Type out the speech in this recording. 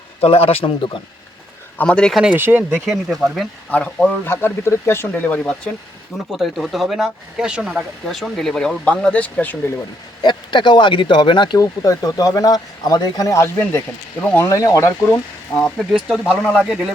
তলায় 28 নম্বর দোকান। আমাদের এখানে এসে দেখে নিতে পারবেন। আর অল ঢাকার ভিতরে cash on delivery পাচ্ছেন, কোনো প্রতারিত হতে হবে না। Cash on delivery, all Bangladesh cash on delivery, এক টাকাও আগে দিতে হবে না, কেউ প্রতারিত হতে হবে না। আমাদের এখানে আসবেন, দেখেন এবং অনলাইনে অর্ডার করুন। আপনি ড্রেসটা যদি ভালো না লাগে ডেলিভারি।